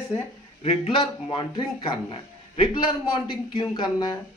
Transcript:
Regular monitoring करना है। Regular monitoring क्यों करना है?